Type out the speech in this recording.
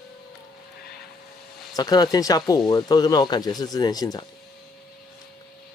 只要看到天下布武，都让我感觉是织田信长。